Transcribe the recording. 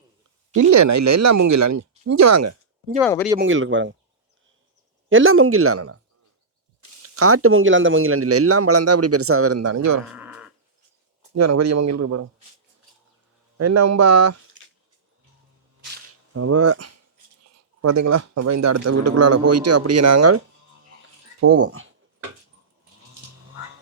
இல்லைண்ணா, இல்லை, எல்லாம் மூங்கில். இங்கே வாங்க, இங்கே வாங்க, பெரிய மூங்கில் இருக்கு பாருங்க. எல்லாம் மூங்கில் தானண்ணா. காட்டு மூங்கில் அந்த மூங்கில் இல்லை, எல்லாம் வளர்ந்தா இப்படி பெருசாக இருந்தான். இங்கே வரோம், இங்கே வாங்க, பெரிய மூங்கில் இருக்கு பாருங்க. என்ன உம்பா? அப்போ பார்த்தீங்களா? அப்போ இந்த அடுத்த வீட்டுக்குள்ளால போயிட்டு அப்படியே நாங்கள் போவோம்.